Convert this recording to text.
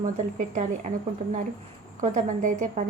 మొదలు పెట్టాలి అనుకుంటున్నారు. కొంతమంది అయితే పని.